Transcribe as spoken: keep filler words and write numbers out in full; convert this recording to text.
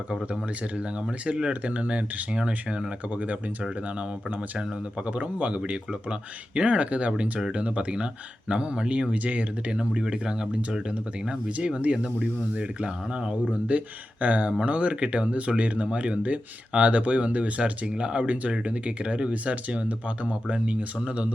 பார்க்க போகிறது மலை சீரியல் தாங்க. மலை சீரியல் அடுத்து என்னென்ன இன்ட்ரெஸ்டிங்கான விஷயம் நடக்க போகுது அப்படின்னு சொல்லிட்டு தான் நம்ம இப்போ நம்ம சேனலில் வந்து பார்க்க போகிறோம். வாங்க வீடியோக்குள்ளே போகலாம். என்ன நடக்குது அப்படின்னு சொல்லிட்டு வந்து பார்த்திங்கன்னா, நம்ம மல்லியும் விஜய் இருந்துட்டு என்ன முடிவு எடுக்கிறாங்க அப்படின்னு சொல்லிட்டு வந்து பார்த்திங்கன்னா, விஜய் வந்து எந்த முடிவும் வந்து எடுக்கல. ஆனால் அவர் வந்து மனோகர் கிட்ட வந்து சொல்லியிருந்த மாதிரி வந்து அதை போய் வந்து விசாரிச்சிங்களா அப்படின்னு சொல்லிட்டு வந்து கேட்குறாரு. விசாரித்து வந்து பார்த்தோம் மாப்பிள்ள, நீங்கள் சொன்னது வந்து.